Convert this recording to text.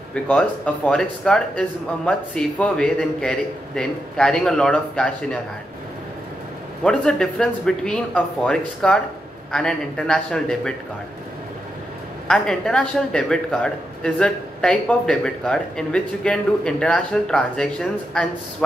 Because a forex card is a much safer way than carrying a lot of cash in your hand. What is the difference between a forex card and an international debit card? An international debit card is a type of debit card in which you can do international transactions and